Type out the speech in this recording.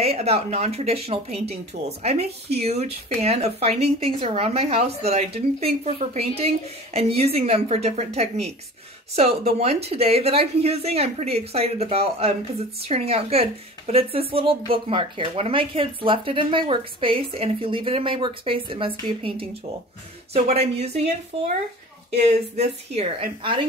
About non-traditional painting tools. I'm a huge fan of finding things around my house that I didn't think were for painting and using them for different techniques. So the one today that I'm using, I'm pretty excited about because it's turning out good, but it's this little bookmark here. One of my kids left it in my workspace, and if you leave it in my workspace, it must be a painting tool. So what I'm using it for is this here. I'm adding